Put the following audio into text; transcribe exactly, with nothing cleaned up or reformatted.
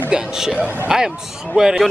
Gun show. I am sweating.